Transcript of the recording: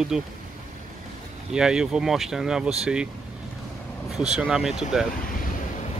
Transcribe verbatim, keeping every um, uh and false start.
E aí eu vou mostrando a você o funcionamento dela.